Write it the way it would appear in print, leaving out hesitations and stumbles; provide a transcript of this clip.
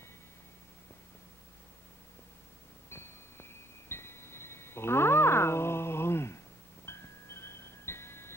Oh.